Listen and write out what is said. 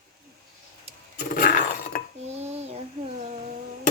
นี่โอ้โห